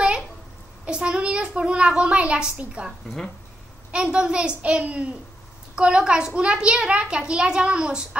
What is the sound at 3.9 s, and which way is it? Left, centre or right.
A child's voice, centre.